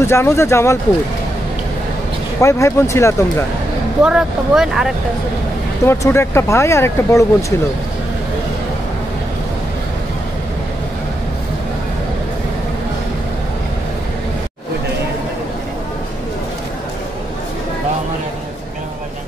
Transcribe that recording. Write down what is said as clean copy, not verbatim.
জানো যে জামালপুর। কয় ভাই বোন ছিলা তোমরা? বড় একটা বোন আর একটা ছোট ভাই। তোমার ছোট একটা ভাই আর একটা বড় বোন ছিল।